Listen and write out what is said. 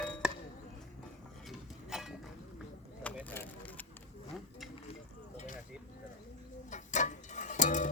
2 เมตร 5 2 เมตร 50